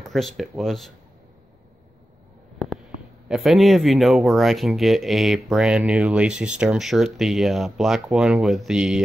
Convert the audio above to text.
Crisp it was. If any of you know where I can get a brand new Lacie Sturm shirt, the black one with the